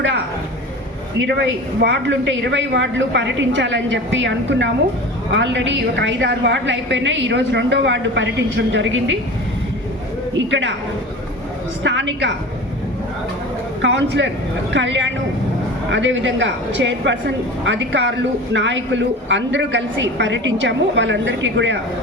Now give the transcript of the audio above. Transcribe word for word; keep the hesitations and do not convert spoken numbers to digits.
కూడా ఇరవై వార్డులుంటే ఇరవై వార్డులు పర్యటించాలని చెప్పి అనుకున్నాము. ఆల్రెడీ ఒక ఐదారు వార్డులు అయిపోయినాయి. ఈరోజు రెండో వార్డు పర్యటించడం జరిగింది. ఇక్కడ స్థానిక కౌన్సిలర్ కళ్యాణ్, అదేవిధంగా చైర్పర్సన్, అధికారులు, నాయకులు అందరూ కలిసి పర్యటించాము. వాళ్ళందరికీ కూడా.